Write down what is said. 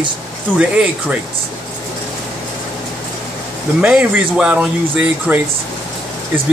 Through the Eggcrates. The main reason why I don't use the egg crates is